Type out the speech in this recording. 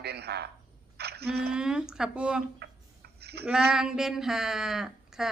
เด่น 5 ค่ะปู่ ล่างเด่น 5 ค่